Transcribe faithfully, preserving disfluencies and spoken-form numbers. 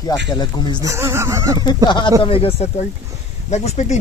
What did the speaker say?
Ki át kellett gumizni. Hát, ha még összetörik. Meg most még nincs.